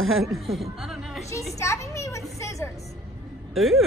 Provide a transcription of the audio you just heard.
I don't know. She's stabbing me with scissors. Ooh.